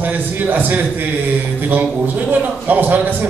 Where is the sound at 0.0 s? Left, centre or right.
Right.